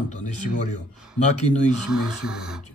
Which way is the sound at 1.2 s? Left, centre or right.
Left.